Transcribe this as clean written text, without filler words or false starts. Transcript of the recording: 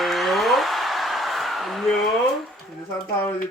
안녕. 이제 산타 할아버지.